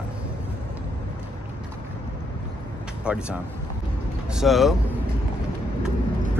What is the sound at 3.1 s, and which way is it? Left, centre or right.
Speech, centre.